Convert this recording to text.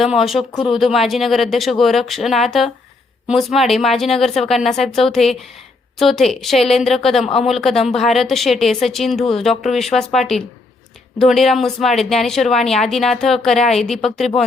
अशोक खुरुद, माजी नगराध्यक्ष गोरक्षनाथ मुसमाडे, माजी नगरसेवक अण्णासाहेब चौथे, शैलेंद्र कदम, अमोल कदम, भारत शेटे, सचिन धूस, डॉक्टर विश्वास पाटील, धोंडीराम मुसमाडे, ज्ञानेश्वर वाणी, आदिनाथ कराळे, दीपक त्रिभुवन.